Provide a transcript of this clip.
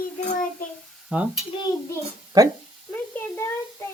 हा काय?